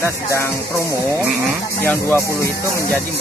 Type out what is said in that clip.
Kita sedang promo yang 20 itu menjadi